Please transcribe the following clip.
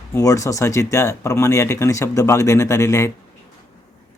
Words असायचे, त्याप्रमाणे या ठिकाणी शब्दबाग देण्यात आलेले आहेत.